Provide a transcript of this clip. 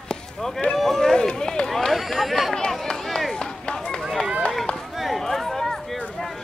Okay.